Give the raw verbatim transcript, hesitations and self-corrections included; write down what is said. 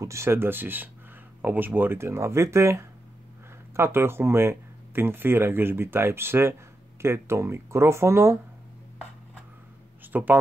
Της έντασης, όπως μπορείτε να δείτε. Κάτω έχουμε την θύρα γιου ες μπι Type-C και το μικρόφωνο. Στο πάνω.